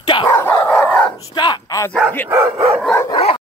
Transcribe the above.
Stop. Stop, Ozzy. Get.